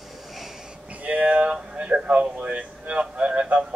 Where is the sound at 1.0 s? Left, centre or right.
Right.